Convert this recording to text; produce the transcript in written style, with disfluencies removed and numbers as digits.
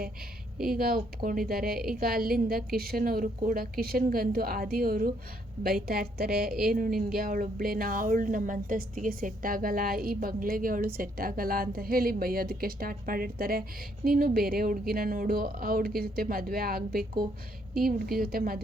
ಈಗ ಒಪ್ಕೊಂಡಿದ್ದಾರೆ. ಈಗ ಅಲ್ಲಿಂದ ಕಿಶನ್ ಅವರು ಕೂಡ, ಕಿಶನ್ಗಂತೂ ಆದಿಯವರು ಬೈತಾ ಇರ್ತಾರೆ, ಏನು ನಿನಗೆ ಅವಳೊಬ್ಳೇನಾ, ಅವಳು ನಮ್ಮ ಅಂತಸ್ತಿಗೆ ಸೆಟ್ ಆಗಲ್ಲ, ಈ ಬಂಗ್ಲೆಗೆ ಅವಳು ಸೆಟ್ ಆಗಲ್ಲ ಅಂತ ಹೇಳಿ ಬೈಯೋದಕ್ಕೆ ಸ್ಟಾರ್ಟ್ ಮಾಡಿರ್ತಾರೆ. ನೀನು ಬೇರೆ ಹುಡುಗಿನ ನೋಡು, ಆ ಹುಡುಗಿ ಜೊತೆ ಮದುವೆ ಆಗಬೇಕು, ಈ ಹುಡುಗಿ ಜೊತೆ ಮದುವೆ.